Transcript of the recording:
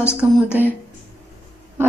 कम होता है।